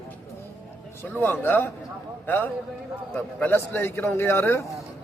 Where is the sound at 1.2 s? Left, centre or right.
Left.